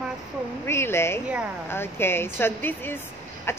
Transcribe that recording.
Smartphone. Really? Yeah. Okay, so this is a